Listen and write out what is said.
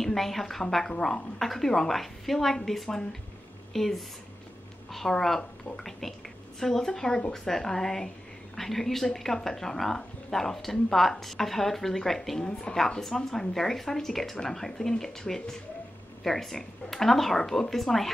It may have come back wrong. I could be wrong, but I feel like this one is a horror book, I think. So lots of horror books that I don't usually pick up that genre that often, but I've heard really great things about this one, so I'm very excited to get to it. I'm hopefully going to get to it very soon. Another horror book, this one I